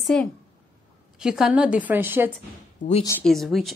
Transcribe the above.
Same. You cannot differentiate which is which.